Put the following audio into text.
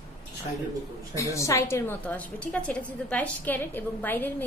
60-এর মতো আসবে, ঠিক আছে? এটা কিন্তু 22 ক্যারেট এবং বাইরের।